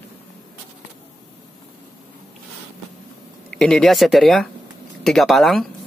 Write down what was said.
Ini dia setirnya, 3 palang.